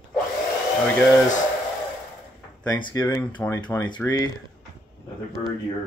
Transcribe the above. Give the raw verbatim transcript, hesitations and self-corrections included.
Alright guys, Thanksgiving twenty twenty-three. Another bird year.